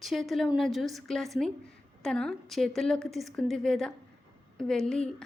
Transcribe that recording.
చేతిలో ఉన్న జ్యూస్ గ్లాస్ని తన చేతుల్లోకి తీసుకుంది వేద. వెళ్ళి.